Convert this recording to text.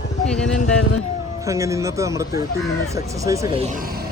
എങ്ങനെ ഉണ്ടായിരുന്നു? അങ്ങനെ ഇന്നത്തെ നമ്മുടെ 30 മിനിറ്റ്സ് എക്സസൈസ് കഴിഞ്ഞു.